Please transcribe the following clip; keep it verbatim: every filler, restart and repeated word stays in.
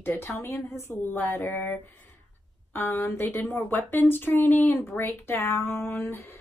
He did tell me in his letter. Um, they did more weapons training and breakdown.